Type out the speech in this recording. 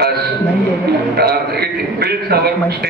It builds our.